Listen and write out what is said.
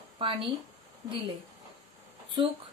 पाणी दिले. चूक.